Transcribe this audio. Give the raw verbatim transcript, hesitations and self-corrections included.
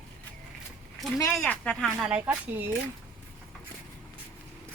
คุณแม่อยากจะทานอะไรก็ชี้